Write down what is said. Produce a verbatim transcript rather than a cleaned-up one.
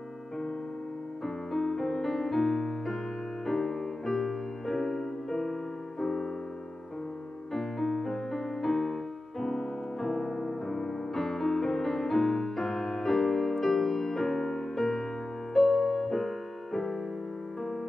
(no speech)